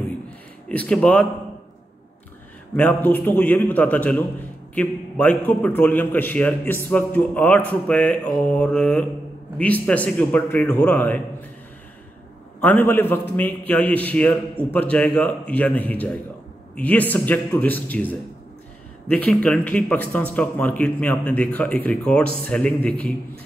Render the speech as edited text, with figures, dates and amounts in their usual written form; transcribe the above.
हुई। इसके बाद मैं आप दोस्तों को यह भी बताता चलूँ कि बाइको पेट्रोलियम का शेयर इस वक्त जो 8 रुपये और 20 पैसे के ऊपर ट्रेड हो रहा है, आने वाले वक्त में क्या ये शेयर ऊपर जाएगा या नहीं जाएगा, ये subject to risk चीज़ है। देखें, currently Pakistan stock market में आपने देखा एक रिकॉर्ड सेलिंग देखी।